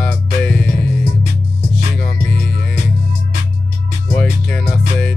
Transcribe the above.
Babe, she gon' be in. What can I say?